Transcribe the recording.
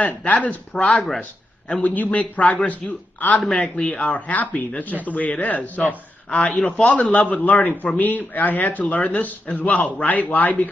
That is progress. And when you make progress, you automatically are happy. That's just the way it is. So, you know, fall in love with learning. For me, I had to learn this as well, right? Why?